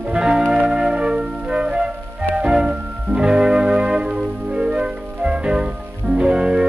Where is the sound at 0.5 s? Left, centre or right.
Centre.